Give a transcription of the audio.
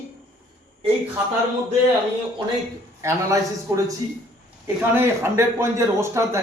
এই খাতার মধ্যে আমি অনেক অ্যানালাইসিস করেছি। এখানে 100 পয়েন্টের রোস্টার।